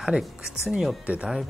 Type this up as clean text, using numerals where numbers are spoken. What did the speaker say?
やはり靴によってだいぶ。